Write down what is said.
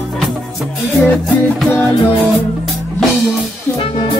Get it, yellow. You want to.